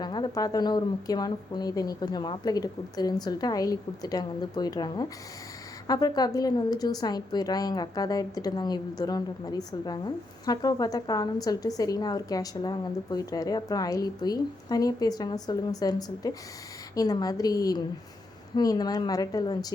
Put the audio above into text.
அதை பார்த்தோன்னே ஒரு முக்கியமான ஃபோன், இதை நீ கொஞ்சம் மாப்பிள்ளை கிட்ட கொடுத்துருன்னு சொல்லிட்டு அயலி கொடுத்துட்டு அங்கேருந்து போயிடுறாங்க. அப்புறம் கபிலன் வந்து ஜூஸ் வாங்கிட்டு போயிடுறான். எங்கள் அக்கா தான் எடுத்துகிட்டு வந்தாங்க இவ்வளோ தூரன்ற மாதிரி சொல்கிறாங்க. அக்காவை பார்த்தா காணும்னு சொல்லிட்டு சரின்னு அவர் கேஷுவலாக அங்கேருந்து போயிடுறாரு. அப்புறம் அயலி போய் தனியாக பேசுகிறாங்க. சொல்லுங்கள் சார்னு சொல்லிட்டு இந்த மாதிரி நீ இந்த மாதிரி மிரட்டல் வந்துச்சு.